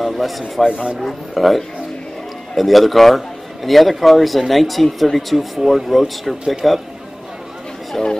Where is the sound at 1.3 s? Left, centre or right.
Centre.